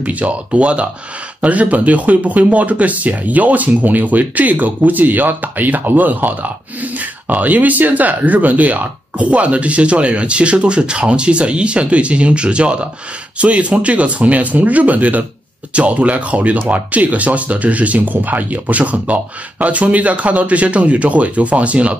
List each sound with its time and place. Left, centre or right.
0.0 s speech: right